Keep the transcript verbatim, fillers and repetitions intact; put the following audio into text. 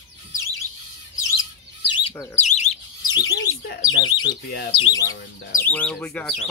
There. Because that, that's poopy happy Warren though. Well, we got.